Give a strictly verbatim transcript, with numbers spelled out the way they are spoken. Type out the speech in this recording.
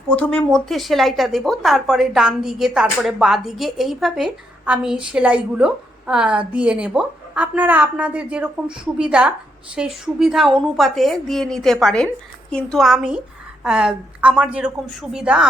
প্রথমে মধ্যে সেলাইটা দেব, তারপরে ডান দিকে, তারপরে বাঁ দিকে, এইভাবে আমি সেলাইগুলো দিয়ে নেব। আপনারা আপনাদের যেরকম সুবিধা সেই সুবিধা অনুপাতে দিয়ে নিতে পারেন, কিন্তু আমি আমার যেরকম সুবিধা।